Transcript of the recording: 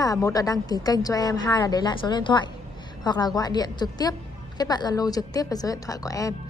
Một là đăng ký kênh cho em, hai là để lại số điện thoại hoặc là gọi điện trực tiếp, kết bạn Zalo trực tiếp với số điện thoại của em.